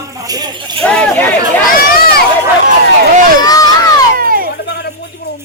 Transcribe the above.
மூஞ்சி.